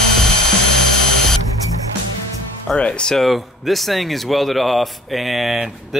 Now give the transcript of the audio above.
All right, so this thing is welded off and